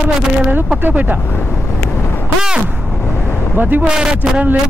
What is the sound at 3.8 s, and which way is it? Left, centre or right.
Speech, centre.